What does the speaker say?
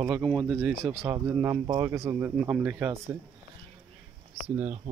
ফলকের মধ্যে যেসব সাহাবীদের নাম পাওয়া গেছে ওদের নাম লেখা আছে। বিসমিল্লাহির।